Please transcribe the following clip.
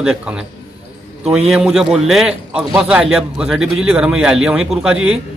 देखेंगे। तो ये मुझे बोल ले और बस आ लिया बस बिजली घर में ही आ लिया वहीं पुरखा जी।